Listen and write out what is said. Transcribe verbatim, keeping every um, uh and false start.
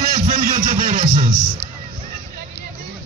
Pulga chapaverasiz.